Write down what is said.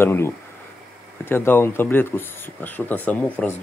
Кормлю. Хотя дал он таблетку, сука, что-то сомов.